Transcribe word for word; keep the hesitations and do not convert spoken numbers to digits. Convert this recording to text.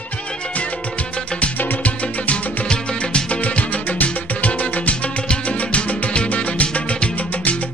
(no speech)